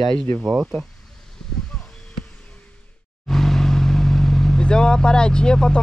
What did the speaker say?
Viagem de volta. Fizemos uma paradinha pra tomar.